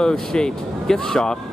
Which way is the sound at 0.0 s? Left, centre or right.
Centre.